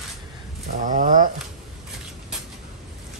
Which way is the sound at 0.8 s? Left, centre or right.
Right.